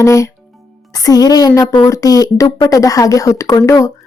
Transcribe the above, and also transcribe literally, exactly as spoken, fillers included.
ಸೀರೆಯನ್ನ ಪೂರ್ತಿ ದುಪ್ಪಟದ ಹಾಗೆ ಹೊತ್ಕೊಂಡು.